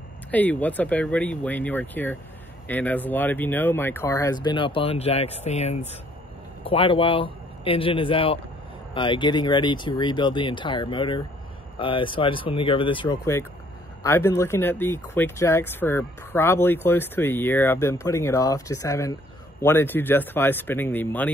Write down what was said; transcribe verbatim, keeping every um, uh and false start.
Hey, what's up everybody? Wayne York here. And as a lot of you know, my car has been up on jack stands quite a while. Engine is out, uh, getting ready to rebuild the entire motor. Uh, so I just wanted to go over this real quick. I've been looking at the QuickJacks for probably close to a year. I've been putting it off, just haven't wanted to justify spending the money.